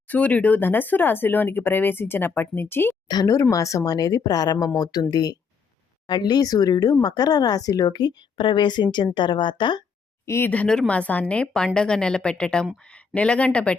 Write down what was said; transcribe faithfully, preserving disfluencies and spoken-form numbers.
సూర్యుడు ధనస్సు రాశిలోనికి ప్రవేశించినప్పటి నుంచి ధనుర్మాసం అనేది ప్రారంభమవుతుంది. మళ్ళీ సూర్యుడు మకర రాశిలోకి ప్రవేశించిన తర్వాత ఈ ధనుర్మాసాన్నే పండగ నెల పెట్టడం, నెలగంట పెట్ట.